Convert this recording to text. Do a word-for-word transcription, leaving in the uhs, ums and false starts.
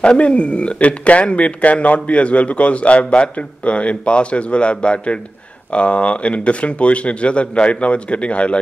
I mean, it can be, it cannot be as well, because I've batted uh, in past as well. I've batted uh, in a different position. It's just that right now it's getting highlighted.